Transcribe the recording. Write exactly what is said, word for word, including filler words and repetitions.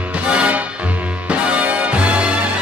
(no speech)